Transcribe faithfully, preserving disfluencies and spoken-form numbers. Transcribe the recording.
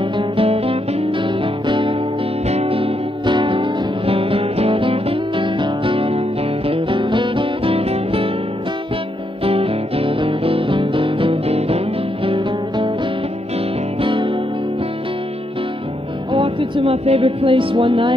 I walked into my favorite place one night.